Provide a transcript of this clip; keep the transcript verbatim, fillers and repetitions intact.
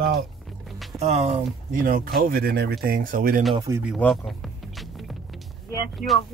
About, um, you know, COVID and everything, so we didn't know if we'd be welcome. Yes, you are.